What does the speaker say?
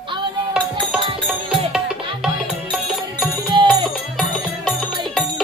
அவளே. நாங்க.